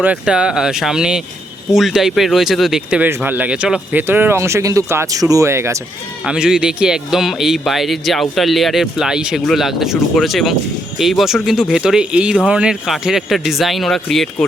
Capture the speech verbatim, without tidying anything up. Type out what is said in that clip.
একটা সামনে পুল টাইপের রয়েছে, তো দেখতে বেশ ভালো লাগে। চলো, ভেতরের অংশে কিন্তু কাজ শুরু হয়ে গেছে। আমি যদি দেখি একদম এই বাইরের যে আউটার লেয়ারের প্লাই সেগুলো লাগতে শুরু করেছে এবং এই বছর কিন্তু ভেতরে এই ধরনের কাঠের একটা ডিজাইন ওরা ক্রিয়েট করছে।